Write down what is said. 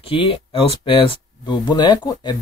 Aqui é os pés do boneco, é